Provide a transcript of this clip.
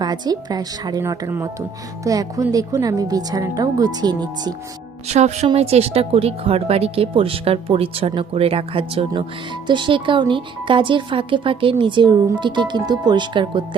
বাজে প্রায় 9:30টার মতন। তো এখন দেখুন আমি বিছানাটাও গুছিয়ে নিচ্ছি। সব সময় চেষ্টা করি ঘর বাড়িকে পরিষ্কার পরিচ্ছন্ন করে রাখার জন্য। তো সে কারণে কাজের ফাঁকে ফাঁকে নিজের রুমটিকে কিন্তু পরিষ্কার করতে।